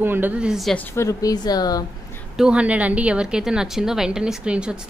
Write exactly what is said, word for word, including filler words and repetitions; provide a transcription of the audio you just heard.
ఉండదు. This is just for rupees two hundred అండి. ఎవరికైతే నచ్చిందో వెంటనే స్క్రీన్ షాట్స్.